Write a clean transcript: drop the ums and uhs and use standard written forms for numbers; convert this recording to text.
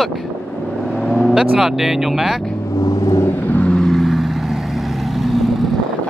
Look, that's not Daniel Mack.